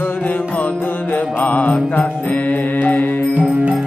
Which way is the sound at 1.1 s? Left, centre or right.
Left.